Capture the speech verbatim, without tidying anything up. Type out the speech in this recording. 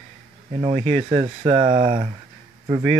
And over here it says uh, review.